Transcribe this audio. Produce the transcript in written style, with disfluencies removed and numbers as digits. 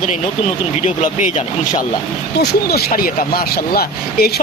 এই নতুন নতুন ভিডিওগুলো পেয়ে যান ইনশাল্লাহ। তো সুন্দর শাড়ি এটা মাশাল্লাহ। এই।